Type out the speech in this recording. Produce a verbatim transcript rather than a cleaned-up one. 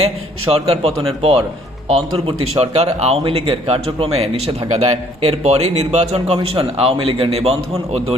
সরকার পতনের পর অন্তর্বর্তী সরকার আওয়ামী লীগের কার্যক্রমে নিষেধাজ্ঞা দেয়। এরপরই নির্বাচন কমিশন আওয়ামী লীগের নিবন্ধন ও।